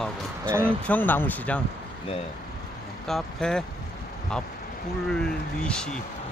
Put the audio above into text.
청평나무시장. 네. 카페 아플리시.